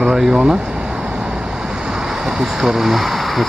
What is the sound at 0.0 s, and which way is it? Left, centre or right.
Vehicle, centre.